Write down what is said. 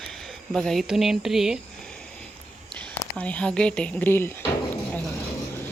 बघा, इथून एंट्री आहे आणि हा गेट आहे, ग्रिल.